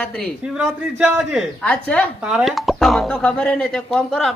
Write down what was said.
શિવરાત્રી. શિવરાત્રી છે આજે. આજ છે? તારે? તો મને તો ખબર નહીં. તે કોમ કરો.